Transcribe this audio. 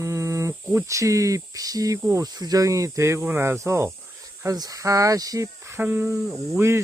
꽃이 피고 수정이 되고 나서 한 45일.